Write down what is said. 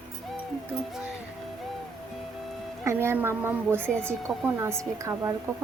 তো আমি আর মাম্মাম বসে আছি, কখন আসবে খাবার, কখন।